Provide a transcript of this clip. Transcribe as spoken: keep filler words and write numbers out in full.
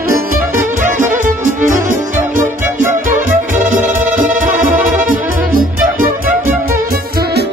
(no speech)